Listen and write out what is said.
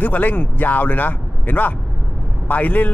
ทืบคันเร่งยาวเลยนะ เห็นป่ะ ไปเ